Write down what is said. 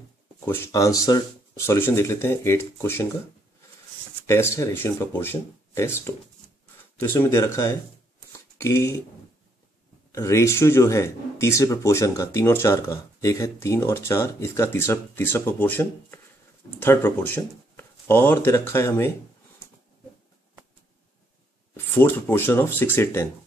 Question answer solution देख लेते हैं एट्थ क्वेश्चन का। टेस्ट है ratio and proportion test 2। तो इसमें दे रखा है कि रेशियो जो है तीसरे प्रोपोर्शन का 3 और 4 का, एक है 3 और 4, इसका तीसरा proportion, third proportion, और दे रखा है हमें fourth proportion of 6 8 10।